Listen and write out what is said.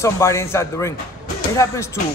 Somebody inside the ring. It happens to